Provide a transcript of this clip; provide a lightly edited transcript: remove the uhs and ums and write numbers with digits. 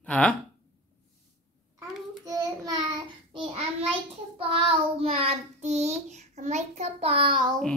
Huh? I'm good, Mommy. I make a ball, Mommy. I make a ball.